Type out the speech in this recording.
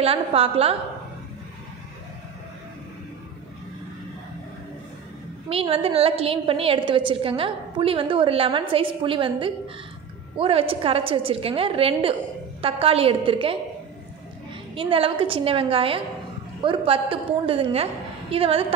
செய்யலான்னு பார்க்கலாம். மீன் வந்து நல்லா க்ளீன் பண்ணி எடுத்து வச்சுருக்கேங்க. புளி வந்து ஒரு லெமன் சைஸ் புளி வந்து ஊற வச்சு கரைச்சி வச்சுருக்கேங்க. 2 தக்காளி எடுத்திருக்கேன். இந்த அளவுக்கு சின்ன வெங்காயம், ஒரு 10 பூண்டுதுங்க. இதை வந்து